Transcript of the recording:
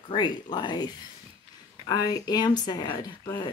Great life. I am sad, but